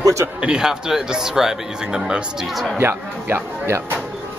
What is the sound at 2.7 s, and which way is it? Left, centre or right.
Speech, right.